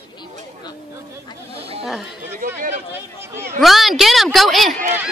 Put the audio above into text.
Run, get him, go in.